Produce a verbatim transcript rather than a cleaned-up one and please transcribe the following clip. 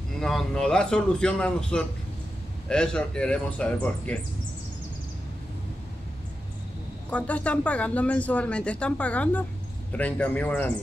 No, no da solución a nosotros. Eso queremos saber por qué. ¿Cuánto están pagando mensualmente? ¿Están pagando? treinta mil guaraníes.